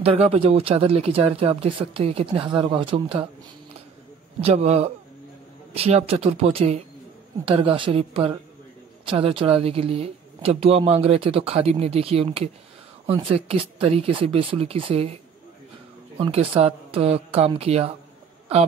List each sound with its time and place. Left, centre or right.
0.0 s speech: centre
4.4 s speech: centre
16.2 s speech: centre